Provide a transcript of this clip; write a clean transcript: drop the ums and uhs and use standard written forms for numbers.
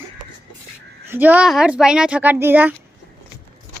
જો હર્ષભાઈને થકાડી દીધા.